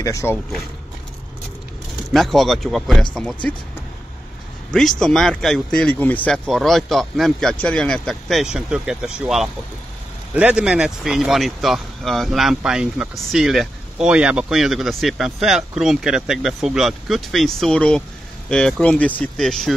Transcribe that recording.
Éves autó. Meghallgatjuk akkor ezt a mocit. Bridgestone márkájú téli gumi szett van rajta, nem kell cserélnetek, teljesen tökéletes, jó állapotú. LED menetfény van itt a lámpáinknak a széle aljába, kanyarodik oda szépen fel, króm keretekbe foglalt kötfényszóró, krómdíszítésű.